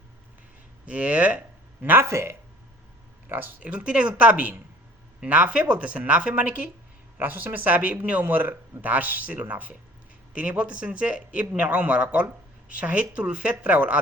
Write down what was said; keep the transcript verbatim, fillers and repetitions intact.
যে নাফে একজন, তিনি একজন তাবিন, নাফে বলতেছেন, নাফে মানে কি? রাসূল সাহাবী ইবনে ওমর দাস ছিল নাফে। তিনি বলতেছেন যে ইবনে ওমর আকল শাহিদুল ফেতরা ওয়াল।